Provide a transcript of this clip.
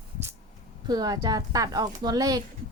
เผื่อจะตัดออกตัวเลข